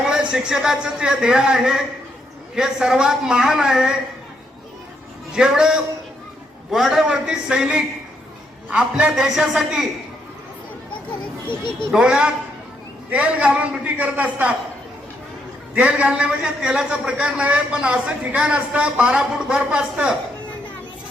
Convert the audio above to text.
त्यामुळे शिक्षकाचं जे ध्येय आहे हे सर्वात महान आहे. जेवढं बॉर्डरवरती सैनिक आपल्या देशासाठी डोळ्यात तेल घालून ड्युटी करत असतात. तेल घालणे म्हणजे तेलाचा प्रकार नव्हे, पण असं ठिकाण असतं, 12 फूट बर्फ असतं.